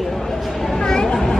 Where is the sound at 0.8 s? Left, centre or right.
Left.